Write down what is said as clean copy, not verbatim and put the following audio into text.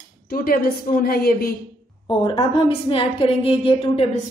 2 tablespoon है ये भी। और अब हम इसमें ऐड करेंगे ये 2 टेबल।